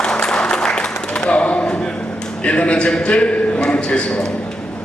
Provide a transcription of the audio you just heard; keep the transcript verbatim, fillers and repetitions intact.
ఏదైనా చెప్తే మనం చేసేవాళ్ళం.